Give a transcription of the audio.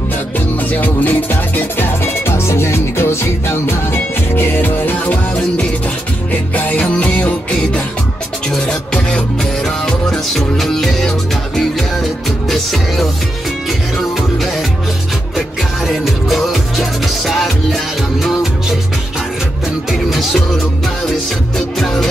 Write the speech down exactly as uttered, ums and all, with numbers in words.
Estás demasiado bonita que está fácil en mi cosita más. Quiero el agua bendita que caiga en mi boquita. Yo era ateo, pero ahora solo leo la Biblia de tus deseos. Quiero volver a pecar en el coche, a besarle a la noche, arrepentirme solo pa' besarte otra vez.